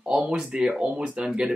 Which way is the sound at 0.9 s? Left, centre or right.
Right.